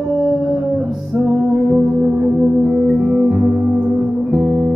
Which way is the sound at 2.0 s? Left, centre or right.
Centre.